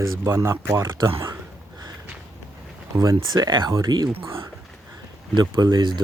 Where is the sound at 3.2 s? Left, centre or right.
Right.